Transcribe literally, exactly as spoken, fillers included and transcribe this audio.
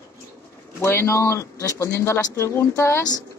Bueno, respondiendo a las preguntas.